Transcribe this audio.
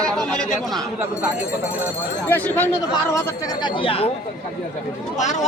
কম হলে দেবো না। বেশি ভাই না তো 12,000 টাকার কাজিয়া। 12।